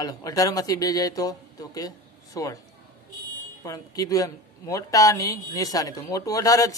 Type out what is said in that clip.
હાલો, 18માંથી 2 જાય તો કે 16. પણ કીધું એમ મોટાની નિશાની, તો મોટું 18 જ.